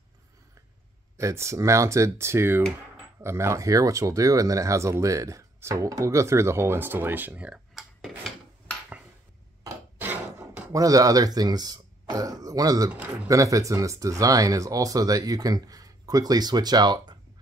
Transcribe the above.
It's mounted to a mount here, which we'll do, and then it has a lid. So we'll go through the whole installation here. One of the other things, one of the benefits in this design is also that you can quickly switch out.